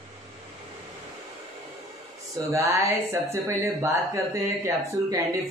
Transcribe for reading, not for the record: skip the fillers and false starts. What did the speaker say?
So guys, सबसे पहले बात करते हैं कैप्सूल कैंडी।